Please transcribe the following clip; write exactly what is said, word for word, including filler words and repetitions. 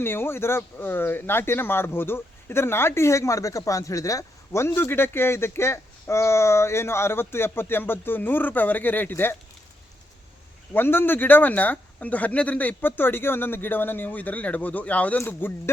ನೀವು ಇದರ ಆ, ನಾಟಿಯನ್ನು ಮಾಡಬಹುದು. ಇದರ ನಾಟಿ ಹೇಗೆ ಮಾಡಬೇಕಪ್ಪ ಅಂತ ಹೇಳಿದರೆ, ಒಂದು ಗಿಡಕ್ಕೆ ಇದಕ್ಕೆ ಆ, ಏನು ಅರವತ್ತು, ಎಪ್ಪತ್ತು, ಎಂಬತ್ತು, ನೂರು ರೂಪಾಯಿವರೆಗೆ ರೇಟ್ ಇದೆ. ಒಂದೊಂದು ಗಿಡವನ್ನು ಒಂದು ಹದಿನೈದರಿಂದ ಇಪ್ಪತ್ತು ಅಡಿಗೆ ಒಂದೊಂದು ಗಿಡವನ್ನು ನೀವು ಇದರಲ್ಲಿ ನೆಡ್ಬೋದು. ಯಾವುದೇ ಒಂದು ಗುಡ್ಡ.